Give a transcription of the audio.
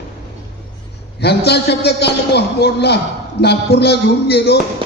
ह्यांचा शब्द काल मोडला, नागपूरला घेऊन गेलो.